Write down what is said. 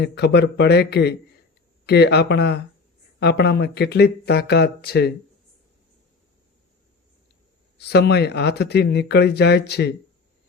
ખબર પડે કે આપણામાં કેટલી તાકાત છે. સમય હાથથી નીકળી જાય છે.